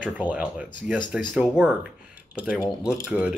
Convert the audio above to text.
Electrical outlets. Yes, they still work, but they won't look good.